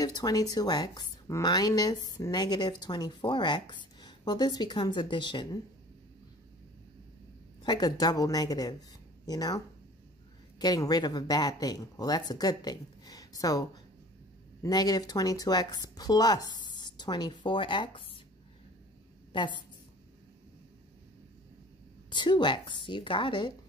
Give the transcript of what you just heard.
22x minus negative 24x, well, this becomes addition. It's like a double negative, you know? Getting rid of a bad thing. Well, that's a good thing. So negative 22x plus 24x, that's 2x. You got it.